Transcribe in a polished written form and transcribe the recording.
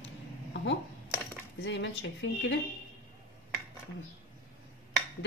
اهو زي ما أنتم شايفين كده. ده.